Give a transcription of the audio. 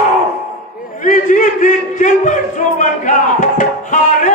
Riji di jilban soban kha. Hare.